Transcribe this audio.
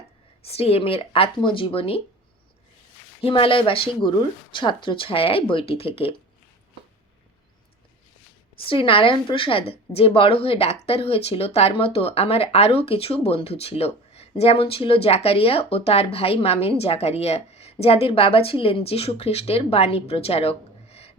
শ্রী এমের আত্মজীবনী হিমালয়বাসী গুরুর ছত্রছায়ায় বইটি থেকে। শ্রী নারায়ণ প্রসাদ যে বড় হয়ে ডাক্তার হয়েছিল, তার মতো আমার আরও কিছু বন্ধু ছিল। যেমন ছিল জাকারিয়া ও তার ভাই মামিন জাকারিয়া, যাদের বাবা ছিলেন যীশু খ্রিস্টের বাণী প্রচারক।